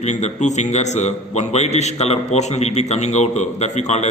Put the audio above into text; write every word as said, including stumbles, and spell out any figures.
Between the two fingers, one whitish color portion will be coming out, that we call as.